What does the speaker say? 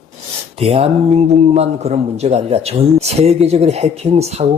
대한민국만 그런 문제가 아니라 전 세계적으로 해킹 사고.